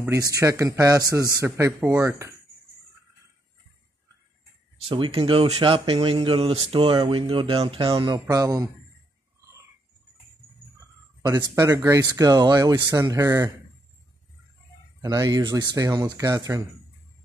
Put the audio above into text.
Nobody's checking passes or paperwork. So we can go shopping, we can go to the store, we can go downtown, no problem. But it's better Grace go. I always send her, and I usually stay home with Catherine.